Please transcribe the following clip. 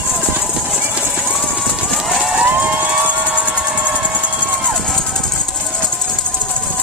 (no speech)